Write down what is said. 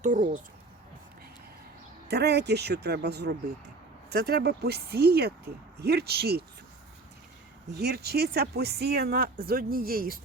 Фітофторозу. Третє, що треба зробити, це треба посіяти гірчицю. Гірчиця посіяна з однієї.